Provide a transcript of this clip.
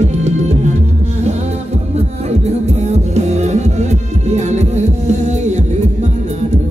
อย่าเลยอย่าลืมบ้านนา